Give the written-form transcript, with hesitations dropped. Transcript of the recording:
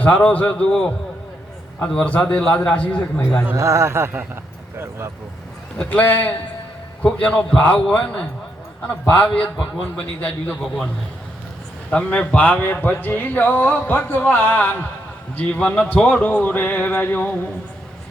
સારો છે. જુઓ, આજ વરસાદે લાજ રાખી છે કે નહીં રાખી? એટલે ખૂબ જેનો ભાવ હોય ને, અને ભાવ એ જ ભગવાન બની જાય, બીજો ભગવાન નહીં. તમે ભાવે ભજી લો ભગવાન, જીવન થોડું રે રહ્યું.